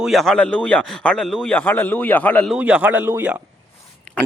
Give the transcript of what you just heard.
Hallelujah, hallelujah, hallelujah, hallelujah, hallelujah.